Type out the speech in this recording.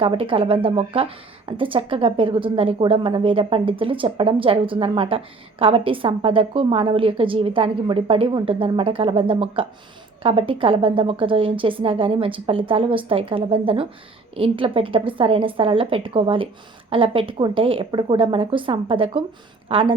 కాబట్టి కలబంద మొక్క అంత చక్కగా పెరుగుతుందని కూడా మన వేద పండితులు చెప్పడం జరుగుతుందన్నమాట. కాబట్టి సంపదకు మానవుల యొక్క జీవితానికి ముడిపడి ఉంటుందన్నమాట కలబంద మొక్క. కాబట్టి కలబంద మొక్కతో ఏం చేసినా కానీ మంచి ఫలితాలు వస్తాయి. కలబందను ఇంట్లో పెట్టేటప్పుడు సరైన స్థలంలో పెట్టుకోవాలి. అలా పెట్టుకుంటే ఎప్పుడు కూడా మనకు సంపదకు ఆనందం.